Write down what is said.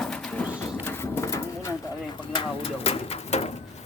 Tapos, ang unang talaga pag nakahuli ako ulit.